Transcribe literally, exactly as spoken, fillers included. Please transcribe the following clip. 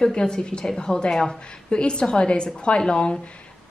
Feel guilty if you take the whole day off. Your Easter holidays are quite long.